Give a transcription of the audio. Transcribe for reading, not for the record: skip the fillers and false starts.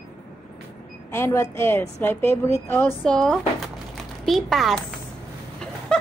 And what else? My favorite also, pipas.